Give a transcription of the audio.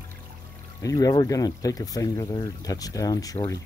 Are you ever going to take a finger there and touch down, Shorty?